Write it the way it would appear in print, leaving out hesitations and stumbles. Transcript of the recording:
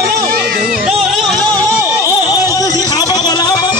เร็วเร็วเร็วเร็วโอ้ยเสื้อสีขาวไปก่อนแล้วครับ